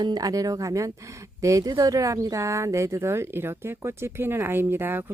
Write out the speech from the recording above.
아래로 가면 레드돌을 합니다. 레드돌 이렇게 꽃이 피는 아이입니다.